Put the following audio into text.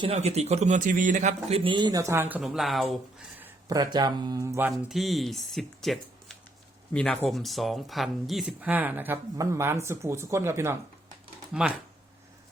ช่องกิติคนคำนวณทีวีนะครับ คลิปนี้แนวทางขนมลาว ประจำวันที่ 17 มีนาคม 2025 นะครับ มันมันสุภูสุขคนครับพี่น้อง มา